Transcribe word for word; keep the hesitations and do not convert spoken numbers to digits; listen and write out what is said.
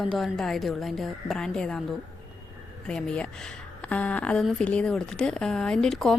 എന്തോ ആയതേ ഉള്ളൂ. അതിന്റെ ബ്രാൻഡ് ഏതാന്തോ അറിയാൻ വയ്യ. അതൊന്ന് ഫില്ല് ചെയ്ത് കൊടുത്തിട്ട് അതിന്റെ ഒരു.